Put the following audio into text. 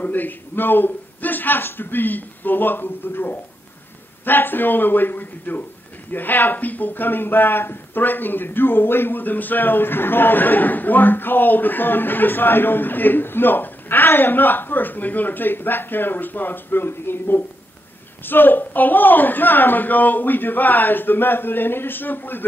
Nation. No, this has to be the luck of the draw. That's the only way we could do it. You have people coming by threatening to do away with themselves because they weren't called upon to recite on the case. No, I am not personally going to take that kind of responsibility anymore. So, a long time ago, we devised the method, and it is simply this.